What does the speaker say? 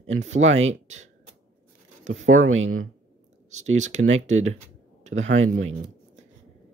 In flight, the forewing stays connected to the hindwing.